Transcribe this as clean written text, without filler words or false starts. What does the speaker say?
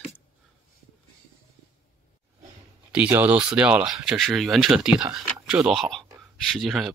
地胶都撕掉了，这是原车的地毯，这多好，实际上也。